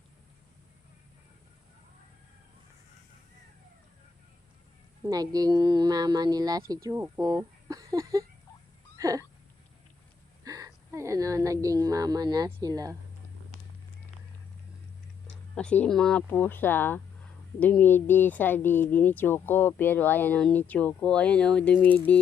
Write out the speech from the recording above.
Naging mama nila si Choco. Ayan o, naging mama na sila. Kasi yung mga pusa, dumidi sa didi ni Choco. Pero ayan o ni Choco, ayan o, dumidi.